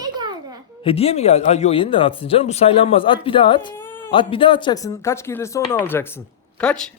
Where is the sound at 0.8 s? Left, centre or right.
Left.